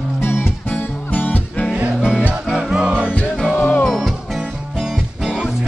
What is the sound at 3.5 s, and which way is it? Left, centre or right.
Music, left.